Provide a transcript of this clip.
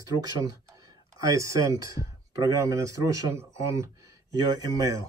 Instruction. I sent programming instruction on your email.